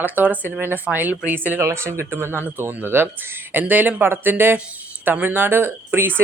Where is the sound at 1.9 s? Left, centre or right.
Right.